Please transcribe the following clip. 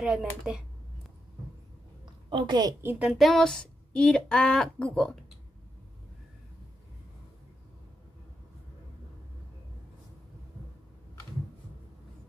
Realmente. Ok, intentemos ir a Google.